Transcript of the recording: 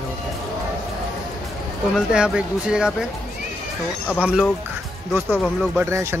तो मिलते हैं अब एक दूसरी जगह पे। तो अब हम लोग दोस्तों, अब हम लोग बढ़ रहे हैं।